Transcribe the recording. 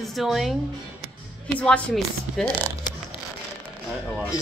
Doing? He's watching me spit.